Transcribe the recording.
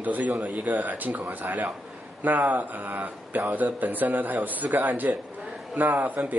都是用了一个进口的材料。那表的本身呢，它有四个按键，那分别。